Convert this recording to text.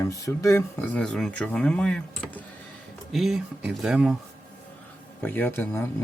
Сюди, знизу нічого немає. І йдемо паяти на.